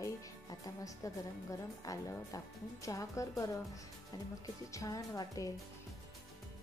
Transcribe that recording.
आता मस्त गरम गरम आलं टाकून चहा कर बरं, आणि मग किती छान वाटेल.